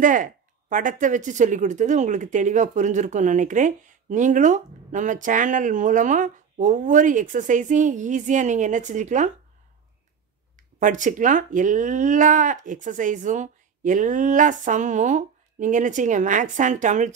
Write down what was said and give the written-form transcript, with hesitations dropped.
இந்த படத்தை வச்சு சொல்லி கொடுத்தது உங்களுக்கு தெளிவாக புரிஞ்சிருக்கும்னு நினைக்கிறேன். நீங்களும் நம்ம சேனல் மூலமாக ஒவ்வொரு எக்ஸசைஸையும் ஈஸியாக நீங்கள் என்ன செஞ்சுக்கலாம், படிச்சுக்கலாம். எல்லா எக்ஸசைஸும் எல்லா சம்மும் நீங்கள் என்ன செய்யுங்க, மேக்ஸ் அண்ட் தமிழ்.